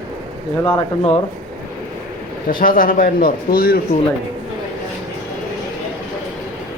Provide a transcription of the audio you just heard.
এ হলো আর একটা নর, এটা শাহজাহান ভাইয়ের নর, 202 লাইন।